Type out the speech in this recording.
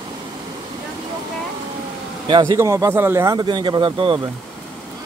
Y así como pasa la Alejandra, tienen que pasar todos, ve.